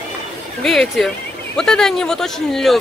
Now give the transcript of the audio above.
Видите, вот это они вот очень любят.